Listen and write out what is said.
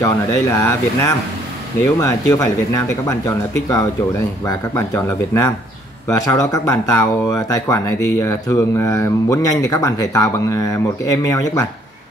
Chọn ở đây là Việt Nam. Nếu mà chưa phải là Việt Nam thì các bạn chọn là kích vào chỗ đây và các bạn chọn là Việt Nam. Và sau đó các bạn tạo tài khoản này thì thường muốn nhanh thì các bạn phải tạo bằng một cái email nhé các bạn.